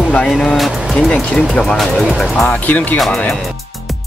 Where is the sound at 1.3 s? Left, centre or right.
Centre.